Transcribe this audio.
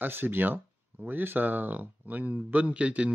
assez bien. Vous voyez, ça, on a une bonne qualité de